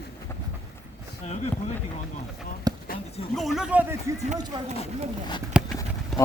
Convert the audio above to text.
나 여기 보낼게 그럼 한동안. 이거 올려줘야 돼. 뒤에 두명 있지 말고 올려 그냥.